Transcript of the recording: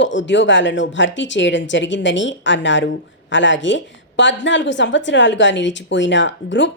ఉద్యోగాలను భర్తీ చేయడం జరిగిందని అన్నారు. అలాగే 14 సంవత్సరాలుగా నిలిచిపోయిన గ్రూప్